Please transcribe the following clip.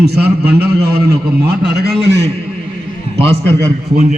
Sir బండలు కావాలని ఒక మాట అడగంగానే భాస్కర్ గారికి ఫోన్.